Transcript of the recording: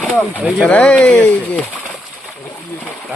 এই যে।